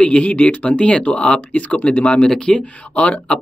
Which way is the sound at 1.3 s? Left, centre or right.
Left.